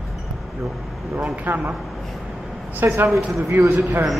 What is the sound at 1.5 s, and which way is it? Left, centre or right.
Speech, right.